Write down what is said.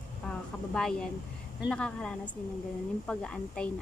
Kababayan na nakakaranas din ng ganun, yung pag-aantay na.